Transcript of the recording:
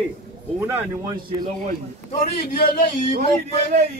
Òun náà ni wọ́n ń ṣe lọ́wọ́ yìí. Torí ìdí eléyìí mo Torí ìdí eléyìí.